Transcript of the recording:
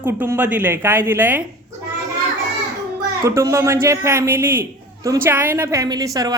कुटुंब दिलंय. काय दिलंय? कुटुंब म्हणजे फॅमिली. तुमची आहे ना फॅमिली सर्व?